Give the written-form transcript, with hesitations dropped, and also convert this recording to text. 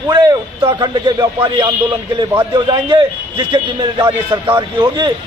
पूरे उत्तराखंड के व्यापारी आंदोलन के लिए बाध्य हो जाएंगे, जिसकी जिम्मेदारी सरकार की होगी।